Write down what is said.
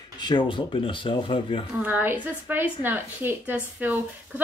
Cheryl's not been herself, have you? No, it's a space now, actually, it does feel, because